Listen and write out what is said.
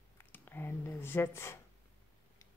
En de Z.